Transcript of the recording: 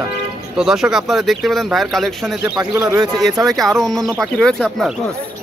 তো দর্শক আপনারা দেখতে পেলেন ভাইয়ের কালেকশনে যে পাখিগুলো রয়েছে। এছাড়া কি আরো অন্য অন্য পাখি রয়েছে আপনার?